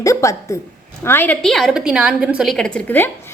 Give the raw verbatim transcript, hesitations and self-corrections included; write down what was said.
பத்து, ஆயிரத்தி அறுபத்தி நான்குன்னு சொல்லி கிடச்சிருக்குது.